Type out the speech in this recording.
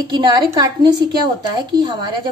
किनारे काटने से क्या होता है कि हमारा जब